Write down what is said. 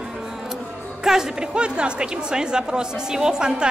Каждый приходит к нам с каким-то своим запросом, с его фантазией.